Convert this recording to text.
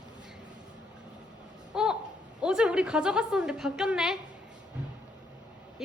어? 어제 우리 가져갔었는데 바뀌었네.